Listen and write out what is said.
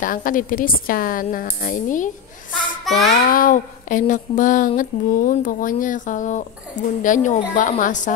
Angkat ditiriskan. Nah, ini wow, enak banget Bun. Pokoknya kalau Bunda nyoba masak.